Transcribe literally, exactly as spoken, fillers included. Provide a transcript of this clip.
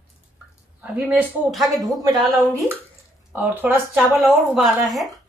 अभी मैं इसको उठा के धूप में डाल आऊंगी और थोड़ा सा चावल और उबाला है।